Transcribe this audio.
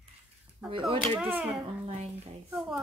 We ordered this one online, guys.